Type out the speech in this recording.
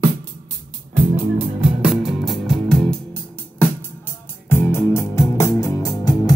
(no speech)